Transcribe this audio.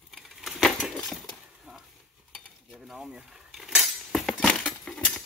Gevin almıyor.